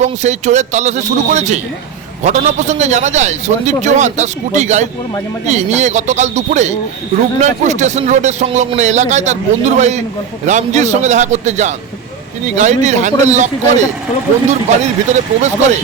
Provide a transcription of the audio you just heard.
এবং সেই চোরের তালাশি শুরু করেছে। ঘটনা প্রসঙ্গে জানা যায়, সন্দীপ চৌহান তার স্কুটি গাড়িটি নিয়ে গতকাল দুপুরে রূপনারায়ণপুর স্টেশন রোডের সংলগ্ন এলাকায় তার বন্ধুর বাড়ি রামজির সঙ্গে দেখা করতে যান। তিনি গাড়িটির হ্যান্ডেল লক করে বন্ধুর বাড়ির ভিতরে প্রবেশ করে।